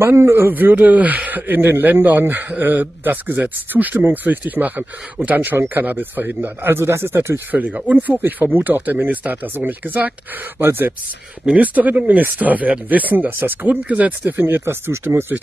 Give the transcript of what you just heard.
Man würde in den Ländern das Gesetz zustimmungspflichtig machen und dann schon Cannabis verhindern. Also das ist natürlich völliger Unfug. Ich vermute auch, der Minister hat das so nicht gesagt, weil selbst Ministerinnen und Minister werden wissen, dass das Grundgesetz definiert, was zustimmungspflichtig